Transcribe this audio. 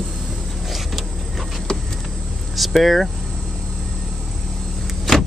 Spare.